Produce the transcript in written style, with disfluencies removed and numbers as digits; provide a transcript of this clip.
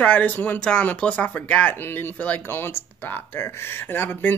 Try this one time, and plus I forgot and didn't feel like going to the doctor. And I've been